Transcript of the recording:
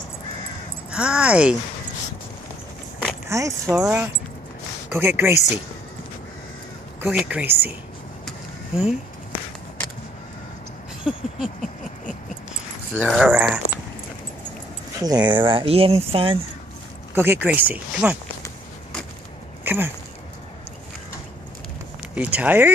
Hi. Hi, Flora. Go get Gracie. Go get Gracie. Hmm? Flora. Flora, are you having fun? Go get Gracie. Come on. Come on. Are you tired?